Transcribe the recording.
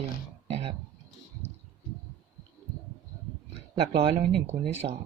นนะครับ หลักร้อยลงที่1คูณด้วย2